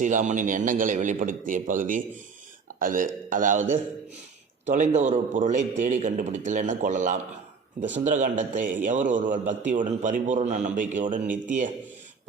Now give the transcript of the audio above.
ஸ்ரீராமனின் எண்ணங்களை வெளிப்படுத்திய பகுதி அது. அதாவது தொலைந்த ஒரு பொருளை தேடி கண்டுபிடித்தல் என கொள்ளலாம். இந்த சுந்தரகாண்டத்தை எவர் ஒருவர் பக்தியுடன் பரிபூர்ண நம்பிக்கையுடன் நித்திய